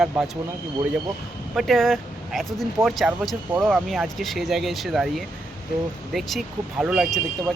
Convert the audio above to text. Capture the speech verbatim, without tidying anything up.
আর বাঁচবো না কি মরে যাবো। বাট এতদিন পর, চার বছর পরও আমি আজকে সে জায়গায় এসে দাঁড়িয়ে তো দেখছি, খুব ভালো লাগছে দেখতে পাচ্ছি।